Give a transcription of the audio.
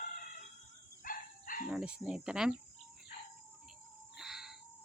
ನೋಡಿ ಸ್ನೇಹಿತರೆ.